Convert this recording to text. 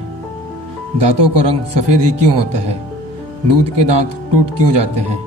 दांतों का रंग सफ़ेद ही क्यों होता है? दूध के दांत टूट क्यों जाते हैं?